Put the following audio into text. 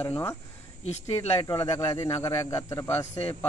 කරනවා. Street light වල දැකලා ඇති නගරයක් ගත්තට පස්සේ.